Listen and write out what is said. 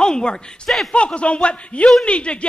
Homework. Stay focused on what you need to get.